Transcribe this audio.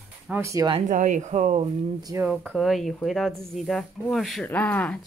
然后洗完澡以后，我们就可以回到自己的卧室啦。